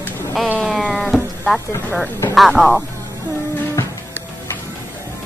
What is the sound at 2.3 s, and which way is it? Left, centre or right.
Speech, centre.